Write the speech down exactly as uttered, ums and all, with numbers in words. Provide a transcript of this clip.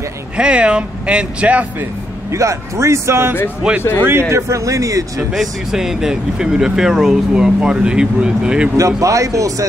Ham, and Japheth. You got three sons so with three that, different lineages. So basically saying that, you feel me, the pharaohs were a part of the Hebrew. The Hebrew. The Bible says.